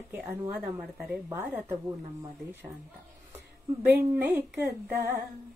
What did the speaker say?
ಅನುವಾದ ಮಾಡ್ತಾರೆ ಭಾರತವು ನಮ್ಮ ದೇಶ ಅಂತ. ಬೆಣ್ಣೆ ಕದ್ದ.